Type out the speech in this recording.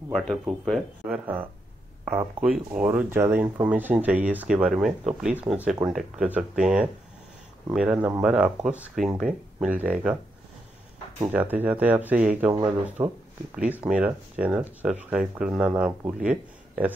Waterproof है। अगर हाँ आपको कोई और ज़्यादा इन्फॉर्मेशन चाहिए इसके बारे में तो प्लीज़ मुझसे कांटेक्ट कर सकते हैं। मेरा नंबर आपको स्क्रीन पे मिल जाएगा। जाते जाते आपसे यही कहूँगा दोस्तों कि प्लीज़ मेरा चैनल सब्सक्राइब करना ना भूलिए। ऐसे।